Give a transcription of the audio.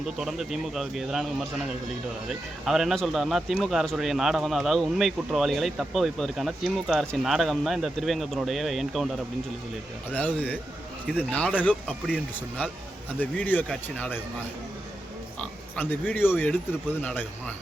வந்து தொடர்ந்து திமுகவுக்கு எதிரான விமர்சனங்கள் சொல்லிக்கிட்டு வர்றாரு. அவர் என்ன சொல்றாருன்னா, திமுக அரசுடைய நாடகம் தான், அதாவது உண்மை குற்றவாளிகளை தப்ப வைப்பதற்கான திமுக அரசின் நாடகம் தான் இந்த திருவேங்கடத்தினுடைய என்கவுண்டர் அப்படின்னு சொல்லியிருக்காரு. அதாவது இது நாடகம் அப்படி என்று சொன்னால் அந்த வீடியோ காட்சி நாடகமா? அந்த வீடியோவை எடுத்திருப்பது நாடகமா?